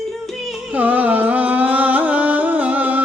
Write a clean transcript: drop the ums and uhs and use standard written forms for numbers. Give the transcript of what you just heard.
ಆ.